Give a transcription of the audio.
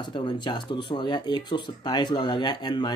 49, तो दोस्तों आ गया 127 बराबर आ गया n।